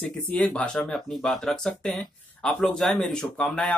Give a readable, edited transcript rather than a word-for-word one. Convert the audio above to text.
से किसी एक भाषा में अपनी बात रख सकते हैं। आप लोग जाएं, मेरी शुभकामनाएं।